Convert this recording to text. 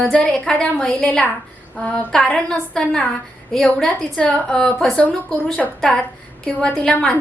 जर एखाद्या महिलेला कारण नसताना एवढ्या तिचं फसवणूक करू शकतात किंवा तिला.